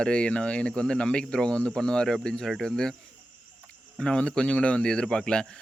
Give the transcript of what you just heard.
எனக்கு வந்து நம்பிக்கை துரோகம் வந்து பண்ணுவார் அப்படின்னு சொல்லிட்டு வந்து நான் வந்து கொஞ்சம் கூட வந்து எதிர்பார்க்கல.